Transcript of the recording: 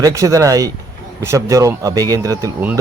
സുരക്ഷിതനായി bishop Jerome അഭയകേന്ദ്രത്തിൽ ഉണ്ട്.